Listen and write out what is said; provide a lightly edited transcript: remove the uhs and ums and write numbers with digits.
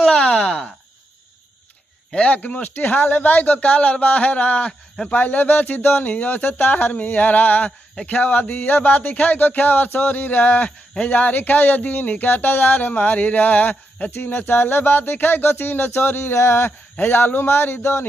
এক মুষ্টি হালে বাই গো কালার বাহেরা, পাইলে বেশি ধনী হচ্ছে তাহার মিয়ারা। খেওয়া দিয়ে বাতি খাই গো খেওয়া শরীরে, যারি খাইয়ে দিন কাটা যার মারি রে। চিনে চালে বাতি খাই গো চিনে চরি রে, আলু মারি ধনী।